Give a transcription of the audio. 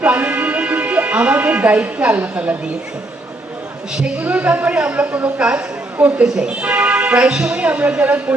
প্রাণীগুলো কিন্তু আমাদের দায়িত্বে আল্লাহ তাআলা দিয়েছেন, সেগুলোর ব্যাপারে আমরা কোনো কাজ করতে চাই না। প্রায় সময় আমরা যারা